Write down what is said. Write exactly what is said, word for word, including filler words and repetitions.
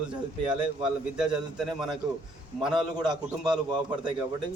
చదివించాలి. వాళ్ళ విద్య చదివితేనే మనకు మన వాళ్ళు కూడా ఆ కుటుంబాలు బాగుపడతాయి కాబట్టి.